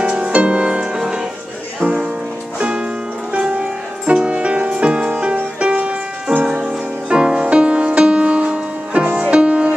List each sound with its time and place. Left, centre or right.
0.0 s music: right
4.0 s music: right